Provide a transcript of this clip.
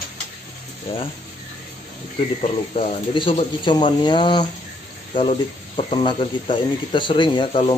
Ya, itu diperlukan. Jadi sobat Kicaumania, kalau di peternakan kita ini kita sering ya kalau